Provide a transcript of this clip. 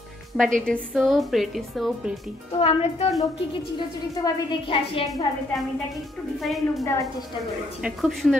But it is so pretty, so pretty. তো আমরা তো লক্ষ্মীকে চিরচরিতভাবে দেখে আসি একভাবে, তো আমি তাকে একটু ডিফারেন্ট লুক দেওয়ার চেষ্টা করেছি। খুব সুন্দর।